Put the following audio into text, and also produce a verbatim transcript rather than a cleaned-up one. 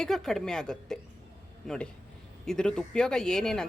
ಬೇಗ ಕಡಿಮೆ ಆಗುತ್ತೆ ನೋಡಿ. ಇದ್ರದ್ದು ಉಪಯೋಗ ಏನೇನು.